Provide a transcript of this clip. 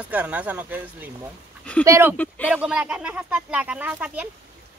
Es carnaza, no que es limón. Pero como la carnaza está bien.